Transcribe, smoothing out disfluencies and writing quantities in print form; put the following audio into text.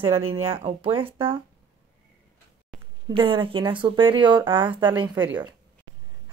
Hacia la línea opuesta, desde la esquina superior hasta la inferior.